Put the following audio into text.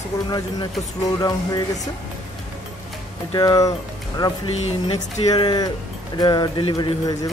করোনার জন্য একটু স্লো ডাউন হয়ে গেছে। এটা রাফলি নেক্সট ইয়ারে এটা ডেলিভারি হয়ে যাবে।